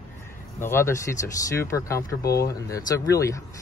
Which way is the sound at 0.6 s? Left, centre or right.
Centre.